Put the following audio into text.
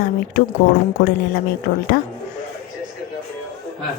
আমি একটু গরম করে নিলাম এগরোলটা। হ্যাঁ।